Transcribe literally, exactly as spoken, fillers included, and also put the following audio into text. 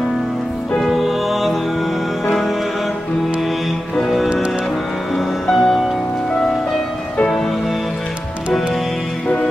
Father in heaven, hallowed be